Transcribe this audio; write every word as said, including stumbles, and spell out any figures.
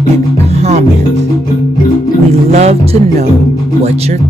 and comment. We love to know what you're